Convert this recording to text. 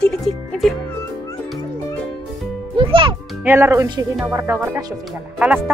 انزلي انزلي. يلا روحي امشي هنا وردة وردة، شوفي يلا خلاص.